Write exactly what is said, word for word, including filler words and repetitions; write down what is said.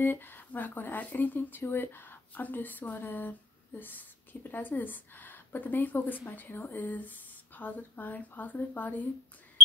I'm not going to add anything to it. I'm just going to just keep it as is. But the main focus of my channel is positive mind, positive body.